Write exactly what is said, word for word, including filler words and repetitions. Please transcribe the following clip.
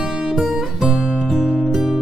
(no speech)